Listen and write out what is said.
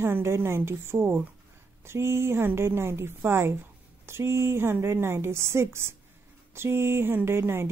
394, 395, 396, 390.